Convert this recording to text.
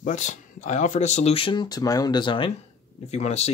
But I offered a solution to my own design. If you want to see